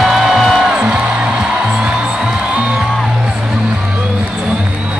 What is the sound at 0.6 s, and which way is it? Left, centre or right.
Music, centre.